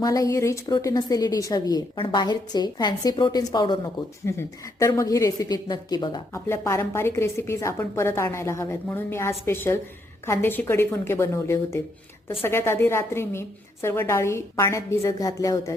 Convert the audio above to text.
तुम्हाला ही rich protein असलेली dish हवी आहे, पण बाहेरचे fancy proteins powder नको, तर मग ही रेसिपी नक्की बघा. आपल्या पारंपरिक रेसिपीज आपण परत आणायला हव्यात, म्हणून मी आज स्पेशल खानदेशी कढी फुनके बनवले होते. तर सगळ्यात आधी रात्री मी सर्व डाळी पाण्यात भिजत घातल्या होत्या.